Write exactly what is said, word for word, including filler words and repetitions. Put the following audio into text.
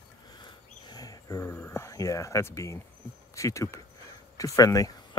Yeah, that's Bean. She's too, too friendly.